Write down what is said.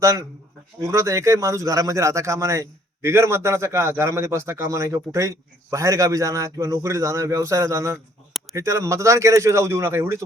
मतदान पूर्ण तर एकही माणूस घरामध्ये राहता कामा नाही, बिगर मतदानाचा का घरामध्ये बसता कामा नाही किंवा कुठेही बाहेर गावी जाणं किंवा नोकरीला जाणं, व्यवसायाला जाणं, हे त्याला मतदान केल्याशिवाय जाऊ देऊ नका, एवढी.